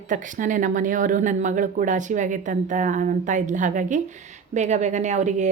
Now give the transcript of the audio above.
ತಕ್ಷಣವೇ ನಮ್ಮ ಮನೆಯವರು, ನನ್ನ ಮಗಳು ಕೂಡ ಹಸಿವಾಗೈತಂತ ಅಂತ ಇದ್ಲು. ಹಾಗಾಗಿ ಬೇಗ ಬೇಗನೆ ಅವರಿಗೆ.